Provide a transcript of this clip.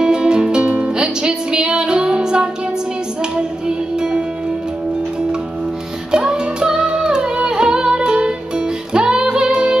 Հնչեց մի անուն, զարկեց մի սրտի։ Այ, այ, այ,